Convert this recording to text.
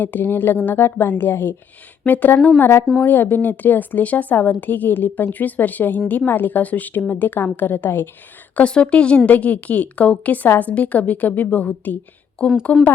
अभिनेत्रीने लग्नगाठ बांधली आहे. मित्रांनो, मराठमोळी अभिनेत्री अश्लेषा सावंत ही गेली 25 वर्ष हिंदी मालिका सृष्टीमध्ये काम करत आहे. कसोटी जिंदगी की, क्योंकि सास भी कभी कभी बहू थी, कुमकुम.